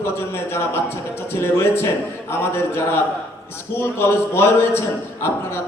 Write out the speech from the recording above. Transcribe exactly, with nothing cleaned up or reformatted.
প্রজন্মের যারা বাচ্চা কাচ্চা ছেলে রয়েছেন, আমাদের যারা স্কুল কলেজ বয় রয়েছেন, আপনারা।